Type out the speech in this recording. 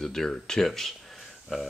That there are tips.